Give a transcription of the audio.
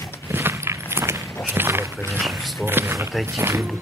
Можно было, конечно, в сторону отойти.